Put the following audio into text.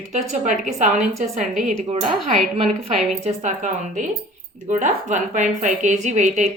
Width వచ్చేపాటికి 7 inches అండి. ఇది కూడా హైట్ మనకి 5 ఇంచెస్ దాకా ఉంది. ఇది కూడా 1.5 kg wait అయితే.